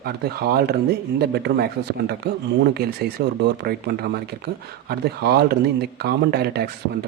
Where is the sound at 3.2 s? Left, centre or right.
Right.